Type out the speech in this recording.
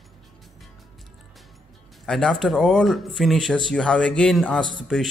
And after all finishes, you have again asked the patient.